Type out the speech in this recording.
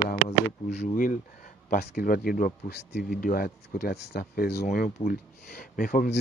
a manzè pou joure l paske l pa t gen dwa poste videyo kote atis la fè zonyon pou li. Men fò m di.